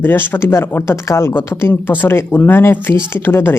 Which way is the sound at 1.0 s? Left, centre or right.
Left.